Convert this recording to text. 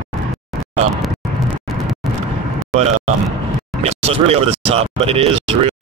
Yeah, so it's really over the top, but it is really